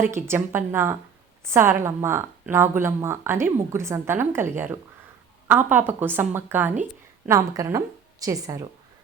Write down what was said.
వారికి జంపన్న, సారలమ్మ, నాగులమ్మ అనే ముగ్గురు సంతానం కలిగారు. ఆ పాపకు సమ్మక్క అని నామకరణం చేశారు.